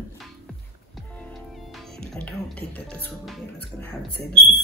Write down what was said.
And I don't think that this rubber band is gonna have it say this is.